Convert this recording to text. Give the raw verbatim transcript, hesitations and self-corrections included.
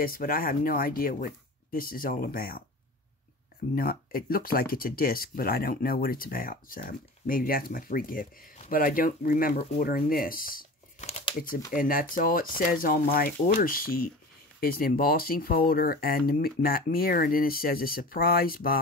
This, but I have no idea what this is all about. I'm not, it looks like it's a disc, but I don't know what it's about. So maybe that's my free gift. But I don't remember ordering this. It's a, and that's all it says on my order sheet is the embossing folder and the matte mirror, and then it says a surprise box.